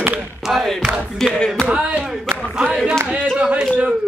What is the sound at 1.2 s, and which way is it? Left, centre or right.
Music, centre.